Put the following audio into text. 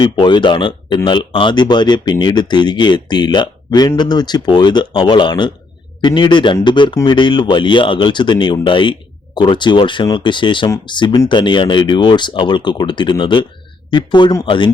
പോയതാണ്. എന്നാൽ ആദ്യ ഭാര്യ പിന്നീട് തിരികെ എത്തിയില്ല. വേണ്ടെന്ന് വെച്ച് പോയത് അവളാണ്. പിന്നീട് രണ്ടുപേർക്കും ഇടയിൽ വലിയ അകൽച്ച തന്നെയുണ്ടായി. കുറച്ച് വർഷങ്ങൾക്ക് ശേഷം സിബിൻ തന്നെയാണ് ഡിവോഴ്സ് അവൾക്ക് കൊടുത്തിരുന്നത്. ഇപ്പോഴും അതിന്റെ.